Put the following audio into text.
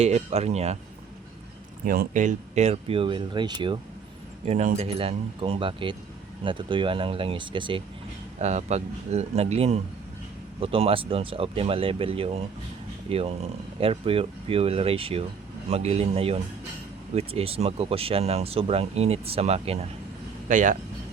AFR niya, yung air fuel ratio, yun ang dahilan kung bakit natutuyuan ng langis kasi pag nag-lean o tumaas doon sa optimal level yung air fuel ratio, magli-lean na yun, which is magko-cause siya ng sobrang init sa makina. Kaya